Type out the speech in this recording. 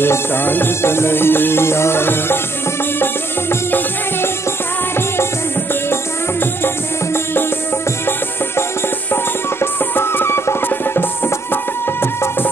चांद चंदनिया।